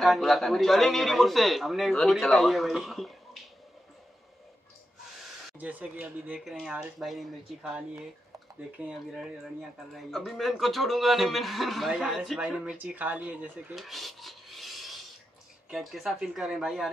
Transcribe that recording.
पूरा खाना। चली नहीं रही मुझसे। हमने भी पूरी खाई है भाई। जैसे कि अभी देख रहे हैं आरिस भाई ने मिर्ची खा ली है, देखें अभी रड़ियाँ कर रही है। अभी मैं इनको छोड़ूंगा नहीं। मैं भाई आरिस भाई ने मिर्ची खा ली है। जैसे कि क्या कैसा फील कर रहे हैं भाई?